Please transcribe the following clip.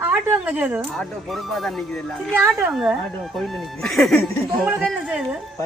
Auto எங்க செய்து? Auto பொறுப்பா தான் நிக்குது எல்லாம். சரி, ஆட்டோ எங்க? ஆட்டோ கோயில்ல நிக்குது. உங்களுக்கு என்ன செய்யுது?